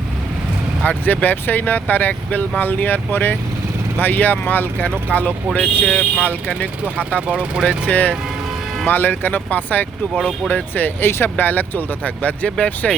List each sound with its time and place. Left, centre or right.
0.9 s speech: left
7.2 s speech: right
7.9 s speech: left
12.5 s speech: centre